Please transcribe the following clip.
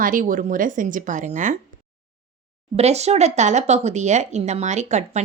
மாதிரி ஒரு முறை செஞ்சு பாருங்கள். ப்ரெஷ்ஷோட தலைப்பகுதியை இந்த மாதிரி கட் பண்ணி.